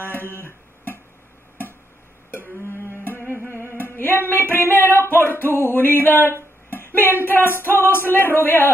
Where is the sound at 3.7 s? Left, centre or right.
Left.